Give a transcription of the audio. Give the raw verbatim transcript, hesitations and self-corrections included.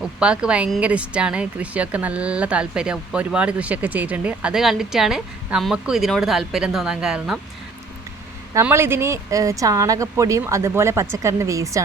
ഉപ്പാക്ക് ഭയങ്കര ഇഷ്ടമാണ് കൃഷിയൊക്കെ, നല്ല താല്പര്യം. ഉപ്പ ഒരുപാട് കൃഷിയൊക്കെ ചെയ്തിട്ടുണ്ട്. അത് കണ്ടിട്ടാണ് നമുക്കും ഇതിനോട് താല്പര്യം തോന്നാൻ കാരണം. നമ്മളിതിന് ചാണകപ്പൊടിയും അതുപോലെ പച്ചക്കറിന്റെ വേസ്റ്റാണ്.